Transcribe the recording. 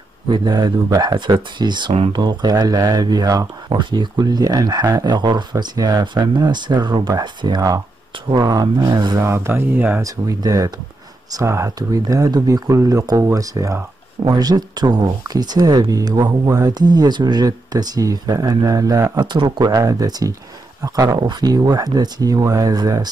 وداد بحثت في صندوق ألعابها وفي كل أنحاء غرفتها، فما سر بحثها؟ ترى ماذا ضيعت وداد؟ صاحت وداد بكل قوتها: وجدته، كتابي، وهو هدية جدتي، فأنا لا أترك عادتي، أقرأ في وحدتي وهذا.